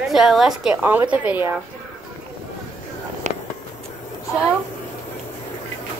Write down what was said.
So let's get on with the video. So.